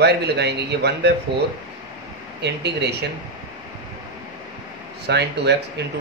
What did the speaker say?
बाहर भी लगाएंगे, ये 1/4 integration sine 2x into।